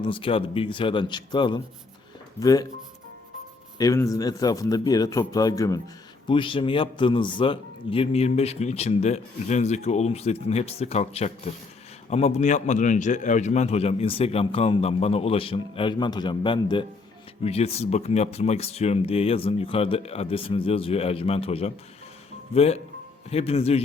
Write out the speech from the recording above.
Aldığınız kağıdı bilgisayardan çıktı alın ve evinizin etrafında bir yere toprağa gömün. Bu işlemi yaptığınızda 20-25 gün içinde üzerinizdeki olumsuz etkinin hepsi kalkacaktır. Ama bunu yapmadan önce Ercüment Hocam Instagram kanalından bana ulaşın. Ercüment Hocam, ben de ücretsiz bakım yaptırmak istiyorum diye yazın. Yukarıda adresimiz yazıyor Ercüment Hocam. Ve hepinize